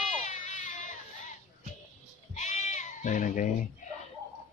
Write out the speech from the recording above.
Đây là cái.